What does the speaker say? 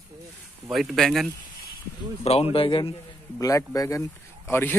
White बैंगन, brown बैंगन, black बैंगन और ये।